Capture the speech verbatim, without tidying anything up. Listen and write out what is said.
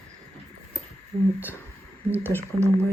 От. Мені теж подобається.